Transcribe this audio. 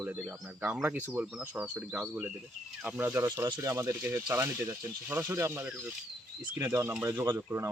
বলে দেবে আপনার, আমরা কিছু বলবো না, সরাসরি গাছ বলে দেবে। আপনারা যারা সরাসরি আমাদেরকে চারা নিতে যাচ্ছেন, সরাসরি আপনাদের স্ক্রিনে দেওয়ার নাম্বারে যোগাযোগ করুন।